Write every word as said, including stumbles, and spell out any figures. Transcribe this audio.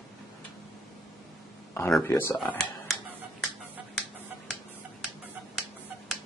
a hundred P S I.